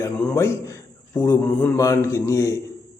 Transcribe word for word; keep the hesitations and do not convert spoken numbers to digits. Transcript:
আর মুম্বাই পুরো মোহনবাগানকে নিয়ে।